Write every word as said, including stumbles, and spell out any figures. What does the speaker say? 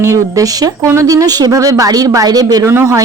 উদ্দেশ্যে। কোনোদিনও সেভাবে বাড়ির বাইরে বেরোনো হয়।